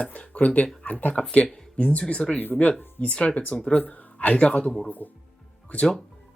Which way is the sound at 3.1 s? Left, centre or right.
Left.